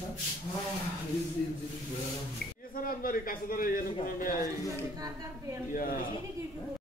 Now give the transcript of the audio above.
এছাড়া কাছে ধরে।